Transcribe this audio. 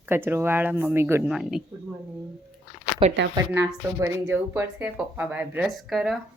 કચરો વાળા. Mummy, good morning. Good morning. ફટાફટ નાસ્તો ભરીને જવું પડશે. પપ્પા બાય બ્રશ કરો.